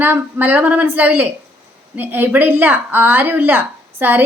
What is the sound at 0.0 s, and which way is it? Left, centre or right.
A woman's voice, right.